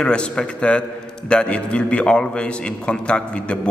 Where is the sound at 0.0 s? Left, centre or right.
Centre.